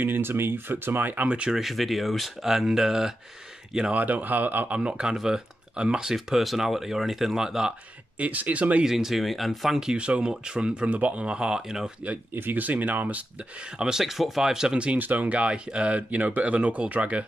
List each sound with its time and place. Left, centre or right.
0.0 s speech: right
1.5 s speech: centre
3.9 s speech: right
4.7 s speech: centre
6.1 s speech: centre
8.2 s speech: right
8.8 s speech: centre
9.8 s speech: centre
12.4 s speech: right
13.7 s speech: centre
15.0 s speech: right